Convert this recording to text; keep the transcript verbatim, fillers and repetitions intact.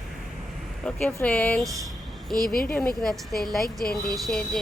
Okay friends, ఈ video మీకు నచ్చితే లైక్ చేయండి, షేర్ చేయండి.